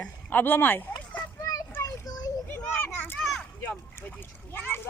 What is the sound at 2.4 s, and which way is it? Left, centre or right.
Children playing, left.